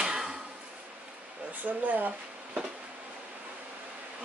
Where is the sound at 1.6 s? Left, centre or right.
Right.